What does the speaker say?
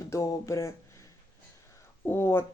Добре. От.